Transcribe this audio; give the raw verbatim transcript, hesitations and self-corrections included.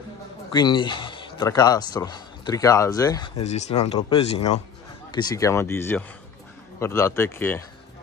Quindi tra Castro, Tricase esiste un altro paesino che si chiama Disio. Guardate che